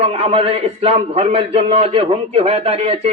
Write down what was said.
আমাদের ইসলাম ধর্মের জন্য যে হুমকি হয়ে দাঁড়িয়েছে।